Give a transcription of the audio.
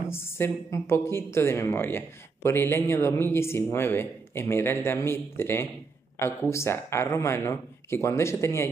Vamos a hacer un poquito de memoria. Por el año 2019, Esmeralda Mitre acusa a Romano que cuando ella tenía